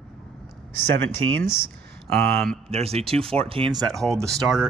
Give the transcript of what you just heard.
17s. There's the two 14s that hold the starter